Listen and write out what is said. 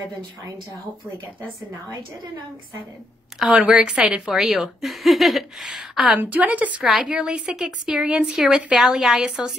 I've been trying to hopefully get this, and now I did, and I'm excited. Oh, and we're excited for you. Do you want to describe your LASIK experience here with Valley Eye Associates?